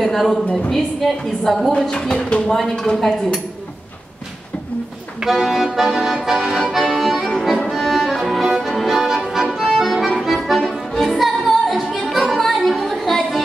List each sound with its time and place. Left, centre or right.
0.0 s a woman's voice: centre
1.9 s speech: centre
2.4 s a woman's voice: centre
5.2 s accordion: centre
7.3 s music: centre
9.8 s accordion: centre